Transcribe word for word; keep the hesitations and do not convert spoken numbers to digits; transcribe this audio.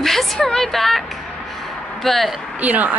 Best for my back. But, you know,